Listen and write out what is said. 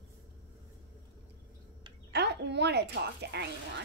I don't want to talk to anyone.